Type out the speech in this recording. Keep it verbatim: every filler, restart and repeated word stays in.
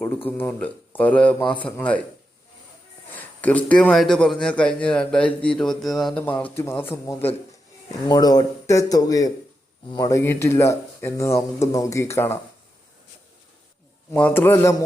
കൊടുക്കുന്നുണ്ട് കുറേ മാസങ്ങളായി. കൃത്യമായിട്ട് പറഞ്ഞാൽ കഴിഞ്ഞ രണ്ടായിരത്തി ഇരുപത്തിനാല് മാർച്ച് മാസം മുതൽ ഇങ്ങോട്ട് ഒറ്റ തുകയും മുടങ്ങിയിട്ടില്ല എന്ന് നമുക്ക് നോക്കിക്കാണാം. മാത്രമല്ല.